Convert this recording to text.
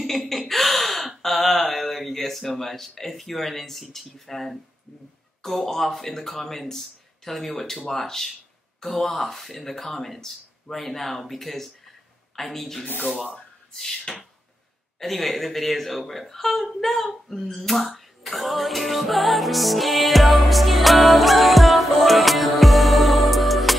I love you guys so much. If you are an NCT fan, go off in the comments telling me what to watch. Go off in the comments right now because I need you to go off. Shut up. Anyway, the video is over. Oh no! Mwah. For you, I risk it all, risk it all for you.